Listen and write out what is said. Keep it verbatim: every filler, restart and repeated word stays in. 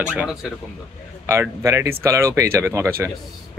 আচ্ছা। মডেল সেরকম দাম। আর ভ্যারাইটিস কালারও পেয়ে যাবে তোমার কাছে। Yes.